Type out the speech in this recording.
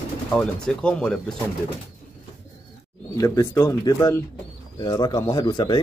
حاول امسكهم والبسهم دبل. لبستهم دبل رقم 71.